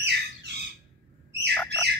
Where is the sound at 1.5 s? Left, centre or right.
Centre.